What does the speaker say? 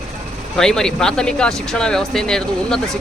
Primary ಪ್ರಾಥಮಿಕ ಶಿಕ್ಷಣ ವ್ಯವಸ್ಥೆಯಿಂದ ಹಿಡಿದು ಉನ್ನತ.